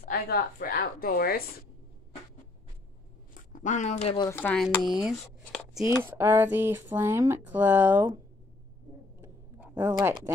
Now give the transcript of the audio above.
I got for outdoors. I was able to find these. These are the Flameglow, the light.